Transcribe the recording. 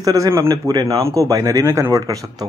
इस तरह से मैं अपने पूरे नाम को बाइनरी में कन्वर्ट कर सकता हूँ।